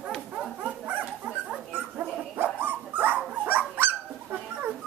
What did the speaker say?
What did for the next fiscal year today highlights the $4 trillion plan.